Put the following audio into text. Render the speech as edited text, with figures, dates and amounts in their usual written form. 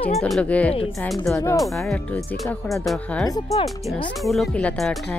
বেটিন্তর লগে একটু টাইম দেওয়া দরকার, একটু জিকা করা দরকার, যেন স্কুলো কিলা তারা টাইম।